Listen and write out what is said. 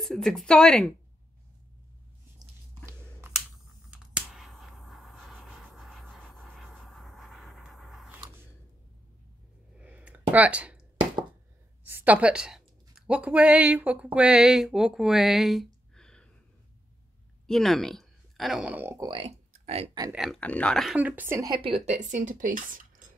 It's exciting. Right. Stop it. Walk away, walk away, walk away. You know me. I don't want to walk away. I'm not 100% happy with that centerpiece.